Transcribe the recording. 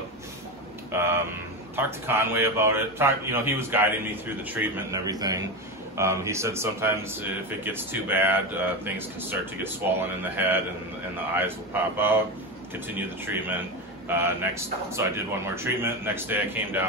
Talked to Conway about it. You know, he was guiding me through the treatment and everything. He said sometimes if it gets too bad, things can start to get swollen in the head and the eyes will pop out. Continue the treatment. So I did one more treatment. Next day I came down.